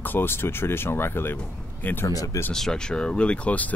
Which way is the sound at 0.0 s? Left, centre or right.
Left.